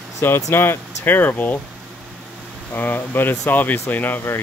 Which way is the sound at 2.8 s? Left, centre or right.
Left.